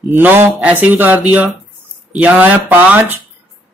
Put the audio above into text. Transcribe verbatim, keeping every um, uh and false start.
नौ, ऐसे ही उतार दिया। यहां आया पांच।